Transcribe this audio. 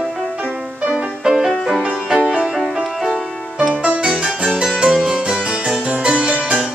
(no speech)